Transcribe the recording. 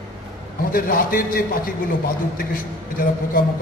আমাদের রাতের যে পাখিগুলো, বাদুড় থেকে শুরু করে যারা পোকামাকড়।